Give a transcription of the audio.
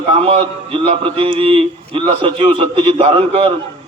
कामत, जिल्हा प्रतिनिधी जिल्हा सचिव सत्यजित धारणकर.